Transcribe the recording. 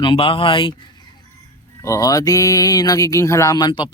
Ng bahay. Oo, di nagiging halaman pa.